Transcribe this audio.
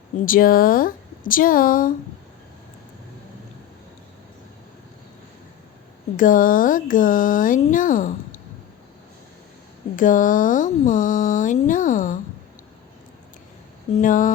જ જ. ગ ગ ન, ગ મ ન. ન.